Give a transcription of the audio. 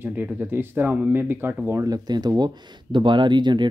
Generate हो जाती है। इस तरह हमें भी कट वॉन्ड लगते हैं तो वो दोबारा रीजनरेट।